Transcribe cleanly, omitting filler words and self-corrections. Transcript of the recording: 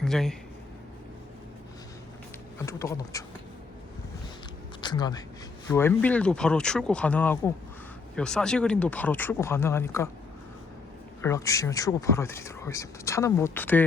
굉장히 만족도가 높죠. 무튼간에 요 엠빌도 바로 출고 가능하고 요 싸지그린도 바로 출고 가능하니까 연락 주시면 출고 바로 해드리도록 하겠습니다. 차는 뭐 두 대.